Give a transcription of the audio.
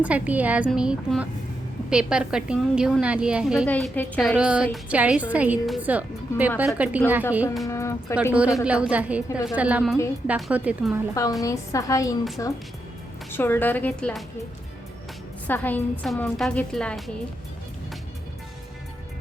साठी आज मी paper cutting घेऊन आली आहे. बघा, इथे तर 40 साईजचं पेपर कटिंग आहे, कटोरी ब्लाऊज आहे. तर चला मग दाखवते तुम्हाला. 5.75 इंच शोल्डर घेतला आहे, 6 इंच मोंढा घेतला आहे.